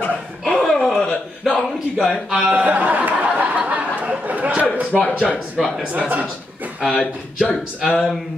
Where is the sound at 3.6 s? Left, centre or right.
Right.